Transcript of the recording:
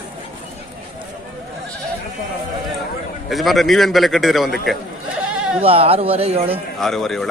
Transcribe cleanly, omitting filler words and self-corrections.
ಯಜಮಾನ್ರೆ, ನೀವೇನ್ ಬೆಲೆ ಕಟ್ಟಿದ್ರೆ ಒಂದಕ್ಕೆ? ಇವು 6.5 7. 6.5 7.